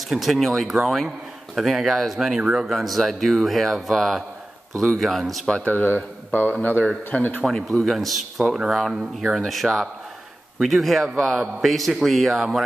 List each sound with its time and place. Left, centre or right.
0.1 s speech: centre
2.6 s speech: centre
5.7 s speech: left
7.7 s speech: centre